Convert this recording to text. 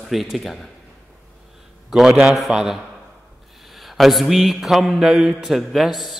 Pray together. God our Father, as we come now to this